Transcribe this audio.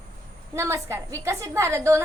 नमस्कार. विकसित भारत दोन.